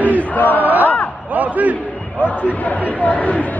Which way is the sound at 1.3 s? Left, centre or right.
Right.